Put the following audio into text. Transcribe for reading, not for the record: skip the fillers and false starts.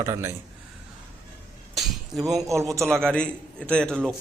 নেই এবং অল্প চলা গাড়ি, এটাই একটা লক্ষ্য।